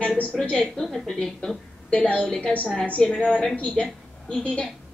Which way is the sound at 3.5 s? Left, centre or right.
Left.